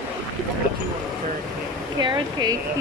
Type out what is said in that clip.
Carrot cake.